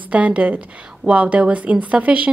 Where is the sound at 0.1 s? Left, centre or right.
Right.